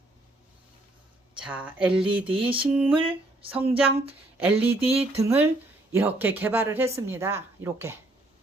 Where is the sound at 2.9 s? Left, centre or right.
Centre.